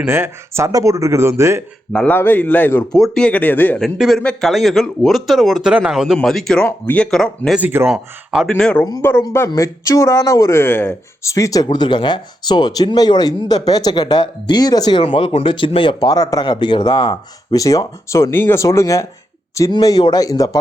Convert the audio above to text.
சண்டை போட்டுட்டு இருக்கிறது வந்து நல்லாவே இல்லை. இது ஒரு போட்டியே கிடையாது. ரெண்டு பேருமே கலைஞர்கள், ஒருத்தரை ஒருத்தரை நாங்கள் வந்து மதிக்கிறோம், வியக்கிறோம், நேசிக்கிறோம் அப்படின்னு ரொம்ப ரொம்ப மெச்சூரான ஒரு ஸ்பீச்சை கொடுத்துருக்காங்க. ஸோ சின்மையோட இந்த பேச்சை கேட்ட தி ரசிகர்கள் முதல் கொண்டு சின்மையை பாராட்டுறாங்க அப்படிங்கிறது தான் விஷயம். ஸோ நீங்கள் சொல்லுங்கள், சின்மையோட இந்த